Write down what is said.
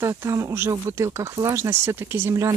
Там уже в бутылках влажность, все-таки земля.